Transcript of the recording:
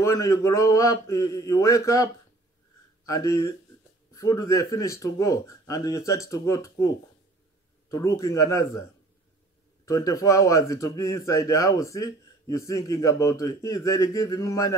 When you grow up, you wake up and the food they finish to go, and you start to go to cook, to looking another. 24 hours to be inside the house, you thinking about, they give me money.